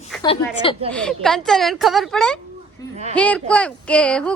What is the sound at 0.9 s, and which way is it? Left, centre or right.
Speech, centre.